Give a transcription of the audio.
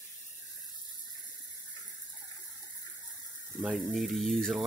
Might need to use a